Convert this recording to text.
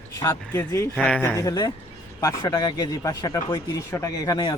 7 KG, 7 KG হলে 500 টাকা KG, 500টা 3500 টাকা এখানে।